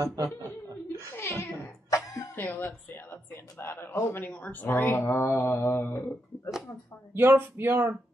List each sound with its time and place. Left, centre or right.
0.0 s chuckle: right
1.1 s a sound: left
2.0 s cough: left
2.3 s speech: left
7.2 s speech: right